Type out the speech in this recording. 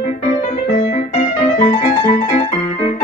(no speech)